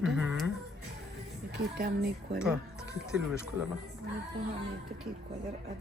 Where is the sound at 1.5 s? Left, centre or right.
Right.